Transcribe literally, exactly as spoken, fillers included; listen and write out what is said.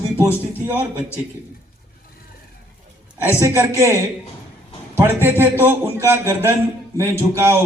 भी पोंछती थी और बच्चे के भी। ऐसे करके पढ़ते थे तो उनका गर्दन में झुकाव।